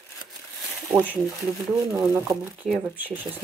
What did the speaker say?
Очень их люблю, но на каблуке вообще сейчас.